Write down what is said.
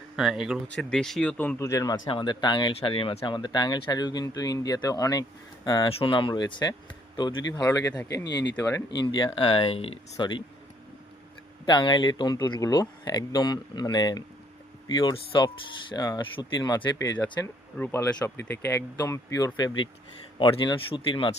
হ্যাঁ, এগুলো হচ্ছে দেশীয় তন্তুজের মাঝে, আমাদের টাঙ্গাইল শাড়ির মাঝে। আমাদের টাঙ্গাইল শাড়িও কিন্তু ইন্ডিয়াতে অনেক সুনাম রয়েছে। তো যদি ভালো লেগে থাকে নিয়ে নিতে পারেন। টাঙ্গাইলের তন্তুজগুলো একদম মানে পিওর সফট সুতির মাঝে পেয়ে যাচ্ছেন রূপালয় শপটি থেকে, একদম pure fabric original সুতির মাঝে।